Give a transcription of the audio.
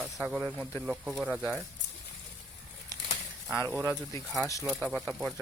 ছাগলের মধ্যে লক্ষ্য করা যায়। আর ওরা যদি ঘাস লতা পাতা।